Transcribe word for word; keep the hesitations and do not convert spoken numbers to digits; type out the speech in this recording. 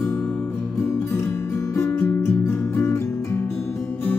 (no speech)